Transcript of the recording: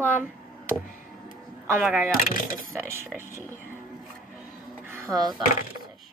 Oh my god, y'all, this is so stretchy. Oh gosh, it's so stretchy.